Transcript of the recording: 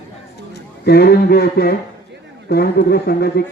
तयारी घ्यायची आहे पवनपुत्र संघाचे.